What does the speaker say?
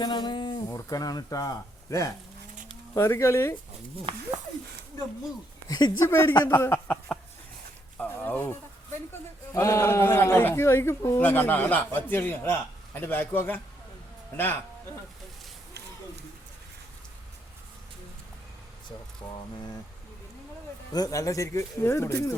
മൂർഖനാണ് ട്ടാ, അല്ലേ? മാറിക്കളി, ഇജ്ജ് പേടിക്കണ്ടതാ. ഔ. അയിക്ക് പോകുന്നു. കണ്ടാ കണ്ടാ, പത്തി എടാ, അതിന്റെ ബാക്ക് നോക്കാം, കണ്ടാ. ചോപ്പോമേ. ഇത് നല്ല ശരിക്ക്. ഞാൻ എടുത്തിക്കണ്.